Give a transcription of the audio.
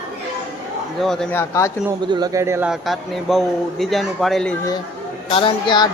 જો તમે આ કાચનું બધું લગાડેલા, કાચની બહુ ડિઝાઇનો પાડેલી છે, કારણ કે આ.